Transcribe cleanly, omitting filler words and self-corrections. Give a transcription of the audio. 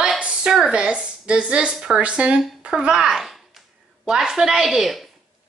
What service does this person provide? Watch what I do.